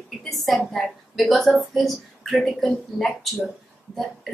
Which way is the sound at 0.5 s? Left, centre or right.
Centre.